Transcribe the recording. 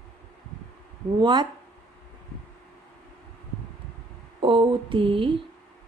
What O-T.